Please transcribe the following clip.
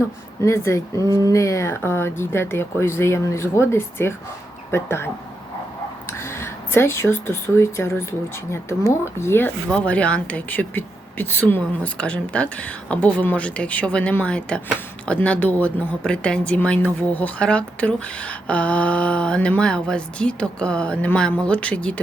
Не дійдете якоїсь взаємної згоди з цих питань. Це що стосується розлучення. Тому є два варіанти. Якщо підсумуємо, скажімо так, або ви можете, якщо ви не маєте одна до одного претензій майнового характеру, немає у вас діток, немає молодших діток.